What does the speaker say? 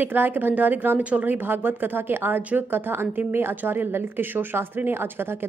सिकराय के भंडारी ग्राम में चल रही भागवत कथा के आज कथा अंतिम में आचार्य ललित किशोर शास्त्री ने आज कथा के